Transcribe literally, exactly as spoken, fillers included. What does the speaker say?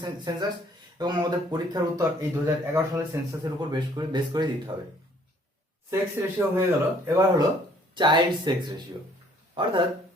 Census এবং আমাদের পরীক্ষার উত্তর এই দু হাজার এগারো সালের সেন্সাসের উপর বেস করে বেস করে দিতে হবে। সেক্স রেশিও হয়ে গেল, এবার হলো child sex ratio, অর্থাৎ।